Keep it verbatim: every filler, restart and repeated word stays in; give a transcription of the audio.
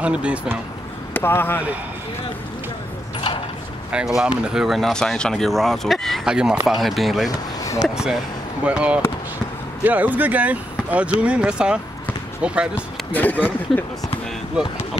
hundred beans, fam. five hundred. I ain't gonna lie, I'm in the hood right now, so I ain't trying to get robbed, so I get my five hundred beans later. You know what I'm saying? But uh, yeah, it was a good game. Uh, Julian, next time, go practice. You got better. Listen, man. Look, I'm